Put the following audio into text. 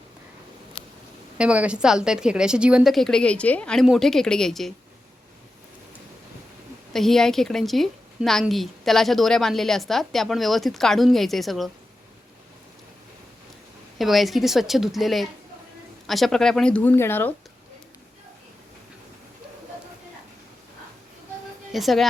हे बघा कसे चालतायत खेकडे. असे जिवंत खेकडे घ्यायचे आणि मोठे खेकडे घ्यायचे. तर ही आहे खेकड्यांची नांगी. त्याला अशा दोऱ्या बांधलेल्या असतात, ते आपण व्यवस्थित काढून घ्यायचं आहे सगळं. हे बघा, हे किती स्वच्छ धुतलेले आहेत. अशा प्रकारे आपण हे धुवून घेणार आहोत. हे सगळ्या.